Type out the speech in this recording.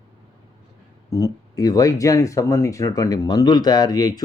ఈ వైద్యానికి సంబంధించినటువంటి మందులు తయారు చేయొచ్చు.